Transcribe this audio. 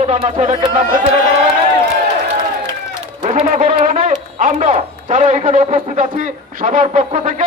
নাম ঘোষণা করা হয়নি, ঘোষণা করা হয়নি। আমরা যারা এখানে উপস্থিত আছি সবার পক্ষ থেকে।